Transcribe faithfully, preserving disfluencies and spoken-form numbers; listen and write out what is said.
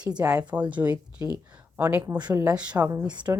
জায়ফল, জয়িত্রী, অনেক মশলার সংমিশ্রণ।